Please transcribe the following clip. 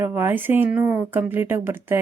ವಾಯ್ಸೇ ಇನ್ನೂ ಕಂಪ್ಲೀಟಾಗಿ ಬರ್ತಾ.